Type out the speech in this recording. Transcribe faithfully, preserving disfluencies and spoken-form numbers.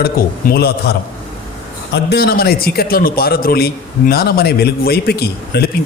మూలాధారం. అజ్ఞానమనే చీకట్లను పారద్రోలి జ్ఞానమనే వెలుగు వైపుకి నడిపించే.